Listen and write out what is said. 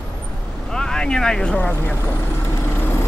А, ненавижу разметку.